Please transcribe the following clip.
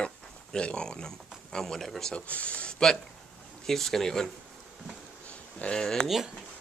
Really want one. I'm whatever. So, but he's gonna get one. And yeah.